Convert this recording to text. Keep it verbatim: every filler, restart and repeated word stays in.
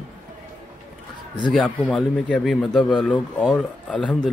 जैसे कि आपको मालूम है कि अभी मतलब लोग और अल्हम्दुलिल्लाह।